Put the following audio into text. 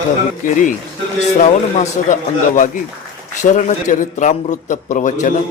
ಹುಕ್ಕೇರಿ ಶ್ರಾವಣ ಮಾಸದ ಅಂಗವಾಗಿ ಶರಣ ಚರಿತ್ರಾಮೃತ ಪ್ರವಚನ.